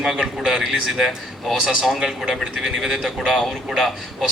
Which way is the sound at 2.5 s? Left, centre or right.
Centre.